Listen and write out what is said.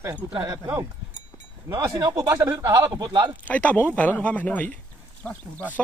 Por trás, não. Não, assim não, por baixo da barriga do cavalo, pro outro lado. Aí tá bom, pai, ela não vai mais não aí. Passa por baixo.